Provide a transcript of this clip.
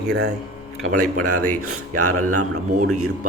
கவலைப்படாதே. யாரெல்லாம் நம்மோடு இருப்பார்.